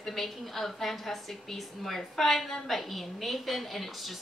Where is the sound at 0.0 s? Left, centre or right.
Centre.